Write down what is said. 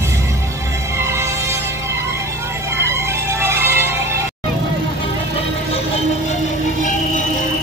(no speech)